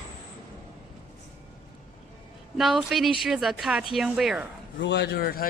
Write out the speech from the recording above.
Now finish the cutting wheel. 如果就是它。